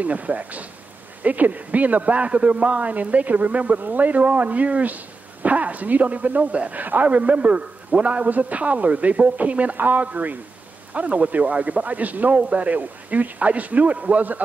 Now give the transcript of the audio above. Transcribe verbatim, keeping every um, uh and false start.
Effects. It can be in the back of their mind, and they can remember it later on, years past, and you don't even know that. I remember when I was a toddler, they both came in arguing. I don't know what they were arguing, but I just know that it, you, I just knew it wasn't a